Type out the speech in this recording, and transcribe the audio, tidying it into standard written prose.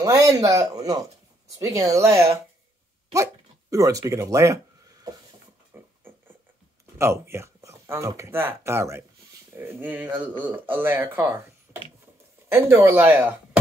Lando, no, speaking of Leia. What? We weren't speaking of Leia. Oh, yeah. Okay. That. All right. A Leia car. Endor Leia.